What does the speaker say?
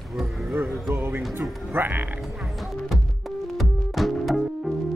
We're going to Prague.